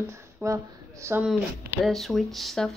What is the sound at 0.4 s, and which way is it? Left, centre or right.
Speech, right.